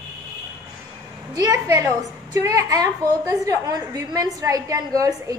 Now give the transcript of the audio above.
Dear fellows, today I am focused on women's right and girls'